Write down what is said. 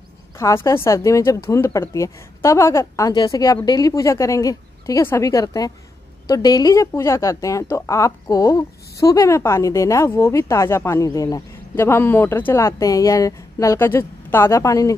खासकर सर्दी में जब धुंध पड़ती है, तब अगर जैसे कि आप डेली पूजा करेंगे, ठीक है, सभी करते हैं, तो डेली जब पूजा करते हैं तो आपको सुबह में पानी देना है, वो भी ताज़ा पानी देना है। जब हम मोटर चलाते हैं या नल का जो ताज़ा पानी